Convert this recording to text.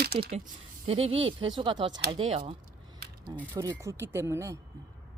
대립이 배수가 더 잘 돼요. 돌이 굵기 때문에.